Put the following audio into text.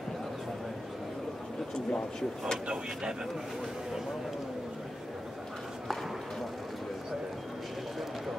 Zo'n blauw shirt.